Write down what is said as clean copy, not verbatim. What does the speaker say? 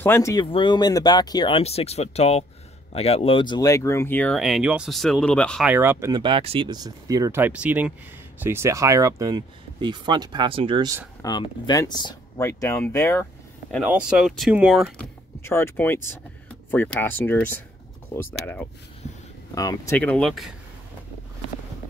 Plenty of room in the back here. I'm 6 foot tall. I got loads of leg room here, and you also sit a little bit higher up in the back seat. This is theater type seating, so you sit higher up than the front passengers. Vents right down there, and also two more charge points for your passengers. Close that out. Taking a look.